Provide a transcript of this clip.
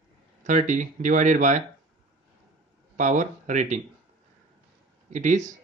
30 divided by power rating. It is.